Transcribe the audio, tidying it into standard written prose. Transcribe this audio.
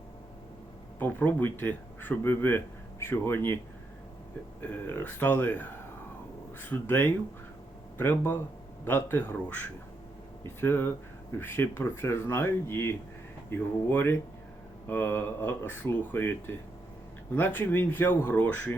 Попробуйте, щоб ви сьогодні стали суддею, треба дати гроші. І це всі про це знають і говорять, слухаєте. Значить, він взяв гроші.